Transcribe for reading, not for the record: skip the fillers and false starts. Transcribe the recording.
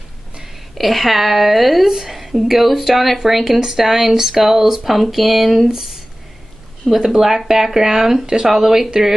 It has ghost on it, Frankenstein, skulls, pumpkins, with a black background, just all the way through.